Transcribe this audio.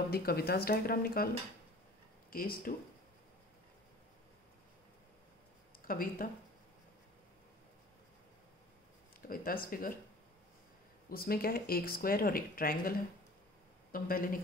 Of the Kavita's diagram निकाल लो। Case 2, Kavita's figure, उसमें क्या है, एक स्क्वायर और एक ट्रायंगल है, तो हम पहले निकाल।